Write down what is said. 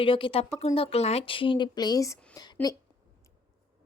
వీడియోకి తప్పకుండా ఒక లైక్ చేయండి ప్లీజ్.